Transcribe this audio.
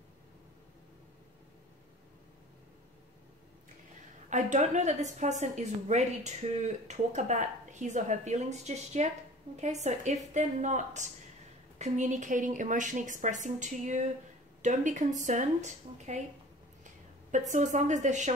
I don't know that this person is ready to talk about his or her feelings just yet, okay? So if they're not communicating, emotionally expressing to you, don't be concerned, okay? But so as long as they're showing